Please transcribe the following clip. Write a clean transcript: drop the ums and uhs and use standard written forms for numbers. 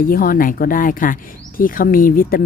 ยี่ห้อไหนก็ได้ค่ะ ที่เขามีวิตา